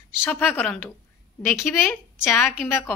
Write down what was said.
ସଫା କରନ୍ତୁ। ଦେଖିବେ, ଚା କିମ୍ବା।